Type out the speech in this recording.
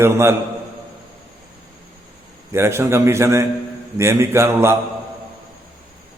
ചേർന്നാൽ ഇലക്ഷൻ കമ്മീഷനെ നിയമിക്കാനുള്ള.